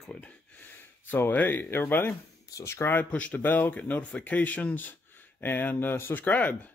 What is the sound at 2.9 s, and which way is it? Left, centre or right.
Speech, left.